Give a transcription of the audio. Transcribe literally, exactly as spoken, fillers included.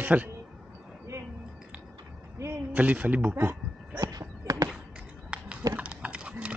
Falli, falli bubu.